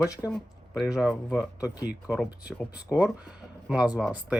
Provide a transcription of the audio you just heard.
Приїжджав в такій коробці Obscure, назва.